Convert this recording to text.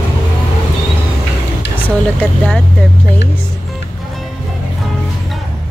So look at that, their place.